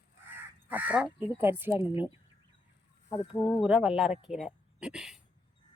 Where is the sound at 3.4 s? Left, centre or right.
Centre.